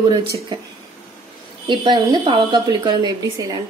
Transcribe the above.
ஊற வச்சிருக்கேன். இப்போ வந்து பாவக்காய் புளிக்குழம்பு எப்படி செய்யலான்னு.